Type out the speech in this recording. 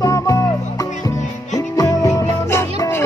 Amor. Y quedó lo.